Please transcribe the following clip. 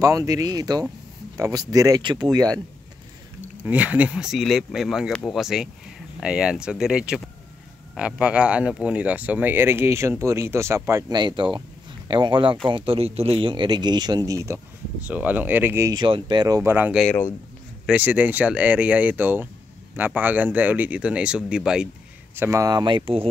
Boundary ito. Tapos diretso po yan. Hindi natin masilip. May mangga po kasi. Ayan. So diretso po. Napaka ano po nito. So may irrigation po rito sa part na ito. Ewan ko lang kung tuloy-tuloy yung irrigation dito. So anong irrigation, pero barangay road. Residential area ito. Napakaganda ulit ito na i-subdivide sa mga may puhunan.